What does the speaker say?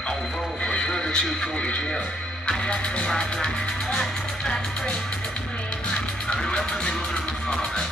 Old Volvo, you know the 240 GL? I love the wildlife. I like to bird free because it's really nice. I remember my mother and my father.